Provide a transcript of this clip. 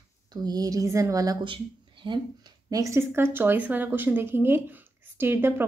तो ये रीज़न वाला क्वेश्चन है। नेक्स्ट इसका चॉइस वाला क्वेश्चन देखेंगे। State the